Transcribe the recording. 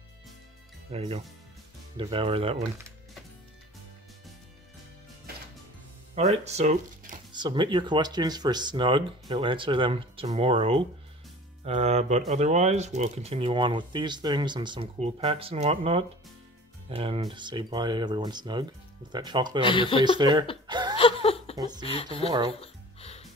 There you go. Devour that one. Alright, so submit your questions for Snug. He'll answer them tomorrow. But otherwise, we'll continue on with these things and some cool packs and whatnot. And say bye, everyone, Snug. With that chocolate on your face there. We'll see you tomorrow.